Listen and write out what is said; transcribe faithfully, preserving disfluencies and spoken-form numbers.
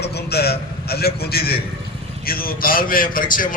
ಕುಂತ ಅಲ್ಲೇ ಕುಂತಿದ್ದೀರಿ. ಇದು ತಾಳ್ಮೆ ಪರೀಕ್ಷೆ.